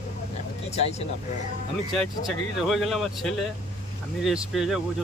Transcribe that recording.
কি চাইছেন আপনারা? আমি চাইছি চাকরিটা হয়ে গেলে আমার ছেলে, আমি রেস্ট পেয়ে যাবো।